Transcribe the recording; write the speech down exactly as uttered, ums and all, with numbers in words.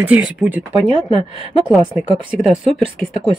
Надеюсь, будет понятно. Но классный, как всегда, суперский, с такой